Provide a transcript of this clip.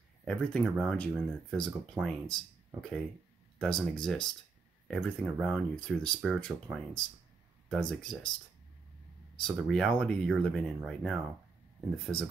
Everything around you in the physical planes, okay, doesn't exist. Everything around you through the spiritual planes does exist. So the reality you're living in right now in the physical